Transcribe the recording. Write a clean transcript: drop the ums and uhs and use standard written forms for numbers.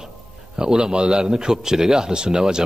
Ulamolarning ko'pchiligi ahli sunna va.